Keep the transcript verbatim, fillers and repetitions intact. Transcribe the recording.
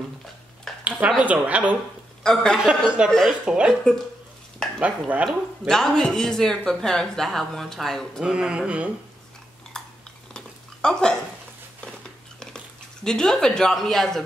Probably was a rattle. A rattle. The first toy? Like a rattle? That would be easier for parents that have one child to remember. Mm-hmm. Okay. Did you ever drop me as a